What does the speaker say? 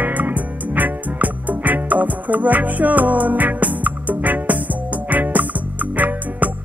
Of corruption.